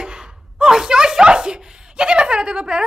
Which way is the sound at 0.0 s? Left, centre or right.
Right.